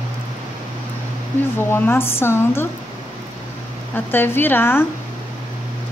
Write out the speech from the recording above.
E vou amassando até virar.